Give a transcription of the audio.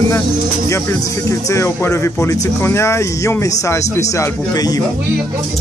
Gen anpil difikilte o pwen de vi politik kounye a, yon mesaj espesyal pou peyi w.